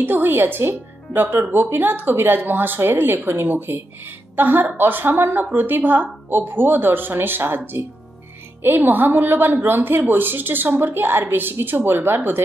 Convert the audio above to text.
হইয়াছে ডক্টর গোপীনাথ কবিরাজ মহাশয়ের লেখনী মুখে, তাহার অসামান্য প্রতিভা ও ভুয়ো দর্শনের সাহায্যে। এই মহামূল্যবান গ্রন্থের বৈশিষ্ট্য সম্পর্কে আর বেশি কিছু বলবার বোধহয়।